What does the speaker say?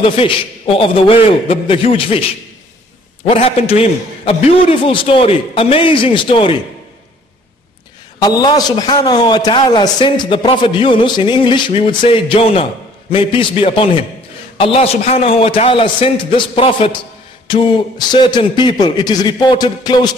The fish, or of the whale, the huge fish? What happened to him? A beautiful story, amazing story. Allah subhanahu wa ta'ala sent the Prophet Yunus, in English we would say Jonah, may peace be upon him. Allah subhanahu wa ta'ala sent this prophet to certain people. It is reported close